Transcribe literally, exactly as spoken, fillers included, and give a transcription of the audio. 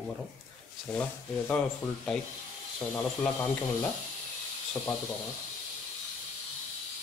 வரும், சரிங்களா? இதுதான் full tie. So என்னால் ஃபுல்லாக காமிக்க முடியல, ஸோ பார்த்துக்கோங்க.